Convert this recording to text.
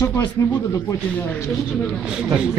Когось не буде, то потім я.